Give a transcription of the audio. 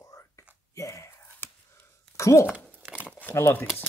Yeah. Cool. I love these.